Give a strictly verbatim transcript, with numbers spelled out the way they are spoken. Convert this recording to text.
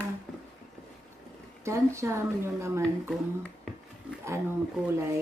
Tansya nyo naman kung anong kulay.